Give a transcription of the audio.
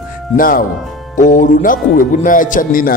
Now olunaku lwe bunaakya Nina.